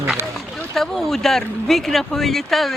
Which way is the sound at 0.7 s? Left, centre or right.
Centre.